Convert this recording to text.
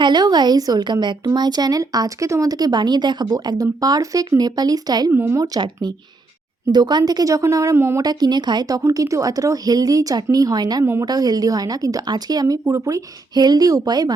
Hello guys, welcome back to my channel. আজকে তোমাদেরকে বানিয়ে দেখাবো একদম পারফেক্ট নেপালি স্টাইল মোমোর চাটনি। দোকান থেকে যখন আমরা মোমোটা কিনে খাই তখন কিন্তু এতটাও হেলদি চাটনি হয় না, মোমোটাও হেলদি হয় না, কিন্তু আজকে আমি পুরোপুরি হেলদি উপায়ে।